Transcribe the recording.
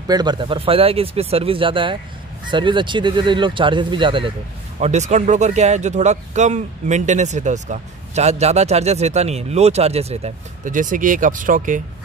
पेट भरता है। पर फ़ायदा है कि इस पर सर्विस ज़्यादा है, सर्विस अच्छी देते तो लोग चार्जेस भी ज़्यादा लेते हैं। और डिस्काउंट ब्रोकर क्या है, जो थोड़ा कम मेंटेनेंस रहता है उसका, ज़्यादा चार्जेस रहता नहीं है, लो चार्जेस रहता है। तो जैसे कि एक अपस्टॉक है।